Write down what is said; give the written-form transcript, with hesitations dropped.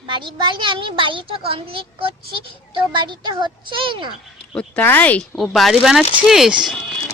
বাড়ি বাড়ি আমি বাড়িটা কমপ্লিট করছি, তো বাড়িটা হচ্ছেই না। ও তাই, ও বাড়ি বানাচ্ছিস?